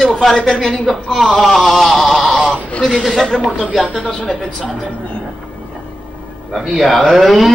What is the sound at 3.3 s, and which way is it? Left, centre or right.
Speech, left.